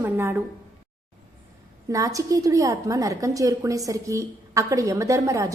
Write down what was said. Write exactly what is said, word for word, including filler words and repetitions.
అన్నాడు. నాచికేతుడి ఆత్మ నరకం చేరుకునేసరికి అక్కడ యమధర్మరాజు.